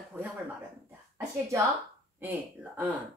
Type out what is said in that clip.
고향을 말합니다. 아시겠죠? 예.